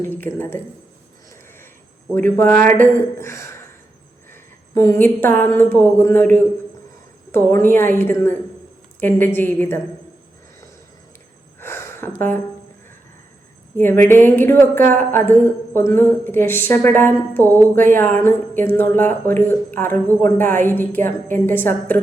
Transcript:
ഇരിക്കുന്നത്. ഒരുപാട് മുങ്ങിത്താന്നു പോകുന്നൊരു തോണിയായിരുന്നു എന്റെ ജീവിതം. അപ്പം എവിടെയെങ്കിലുമൊക്കെ അത് ഒന്ന് രക്ഷപ്പെടാൻ പോവുകയാണ് എന്നുള്ള ഒരു അറിവ് കൊണ്ടായിരിക്കാം എന്റെ ശത്രു.